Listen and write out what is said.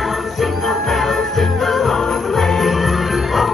Jingle bells, jingle all the way.